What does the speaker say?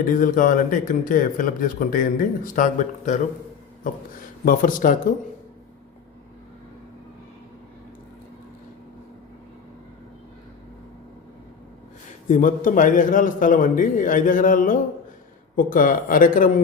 Diesel కావాలంటే ఇక్కడి నుంచే ఫిలప్ చేసుకుంటాయండి. స్టాక్ పెట్టుకుంటారు, బఫర్ స్టాకు. ఇది మొత్తం 5 ఎకరాల స్థలం అండి. 5 ఎకరాల్లో ఒక అరెకరం.